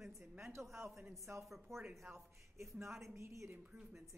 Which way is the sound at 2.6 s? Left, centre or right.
Right.